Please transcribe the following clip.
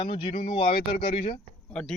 જીરુંનું વાવેતર કર્યું છે? 2.5.